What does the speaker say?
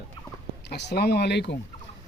আসসালামু আলাইকুম।